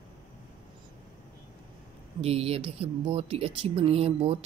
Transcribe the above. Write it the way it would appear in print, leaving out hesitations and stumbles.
जी। ये देखिए बहुत ही अच्छी बनी है, बहुत।